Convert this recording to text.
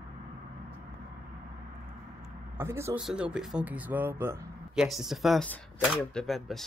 I think it's also a little bit foggy as well, but yes, it's the first day of November.